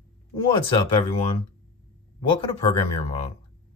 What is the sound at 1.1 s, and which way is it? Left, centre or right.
Speech, left.